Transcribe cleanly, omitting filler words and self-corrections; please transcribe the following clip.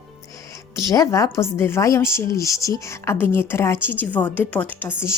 Drzewa pozbywają się liści, aby nie tracić wody podczas